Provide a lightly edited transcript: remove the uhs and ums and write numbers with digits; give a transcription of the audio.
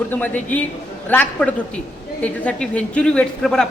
मध्ये जी राख पडत होती त्याच्यासाठी व्हेंचुरी वेट स्क्रबर.